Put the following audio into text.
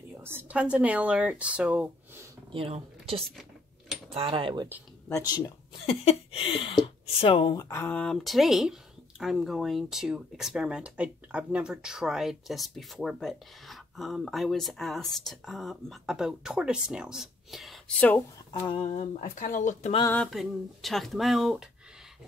Videos. Tons of nail art, so, you know, just thought I would let you know. So, today I'm going to experiment. I've never tried this before, but I was asked about tortoise nails. So, I've kind of looked them up and checked them out.